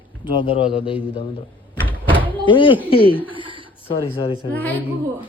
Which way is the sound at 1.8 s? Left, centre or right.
Centre.